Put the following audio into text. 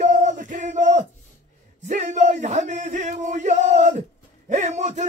Lqima, zi ma yeḥmi di uyan, imut.